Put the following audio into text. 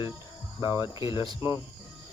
Bawat kilos mo.